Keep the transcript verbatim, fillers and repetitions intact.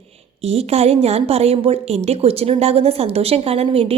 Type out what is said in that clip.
ഈ കാര്യം ഞാൻ പറയുമ്പോൾ എന്റെ കൊച്ചിനുണ്ടാകുന്ന സന്തോഷം കാണാൻ വേണ്ടി.